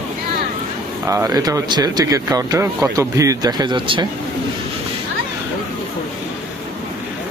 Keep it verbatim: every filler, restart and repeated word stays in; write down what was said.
আর এটা হচ্ছে ticket counter, কত ভিড় দেখা যাচ্ছে।